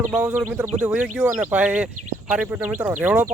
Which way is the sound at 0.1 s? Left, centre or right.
Right.